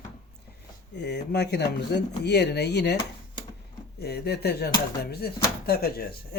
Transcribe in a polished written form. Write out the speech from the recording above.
Makinamızın yerine yine deterjan haznemizi takacağız.